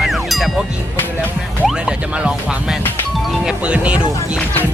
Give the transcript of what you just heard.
มันมีแต่พวกยิงปืนแล้วนะผมเลยเดี๋ยวจะมาลองความแม่น ยิงไอ้ปืนนี่ดู ยิงปืน